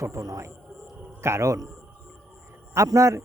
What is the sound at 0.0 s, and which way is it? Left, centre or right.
Speech, right.